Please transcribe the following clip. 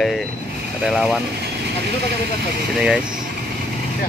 Relawan sini guys.